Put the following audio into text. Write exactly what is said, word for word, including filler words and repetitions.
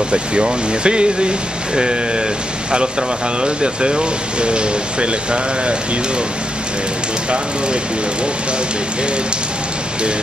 Protección y eso. Sí, sí. Eh, a los trabajadores de aseo eh, se les ha ido eh, dotando de cubrebocas, de gel, de